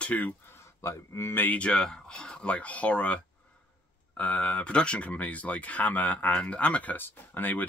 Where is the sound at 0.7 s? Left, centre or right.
Left; by 3.2 s centre.